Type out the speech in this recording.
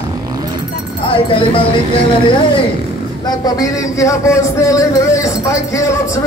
Ay, kalimang linya na di ay. Nagpabilin gihapon still in the race, Michael.